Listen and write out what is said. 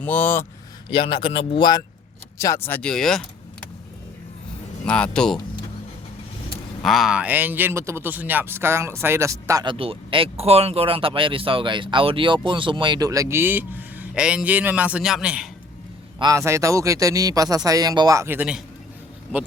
Cuma yang nak kena buat cat saja ya. Nah tu. Ha, enjin betul-betul senyap. Sekarang saya dah start dah tu. Aircon korang tak payah risau guys. Audio pun semua hidup lagi. Enjin memang senyap ni. Ha, saya tahu kereta ni pasal saya yang bawa kereta ni.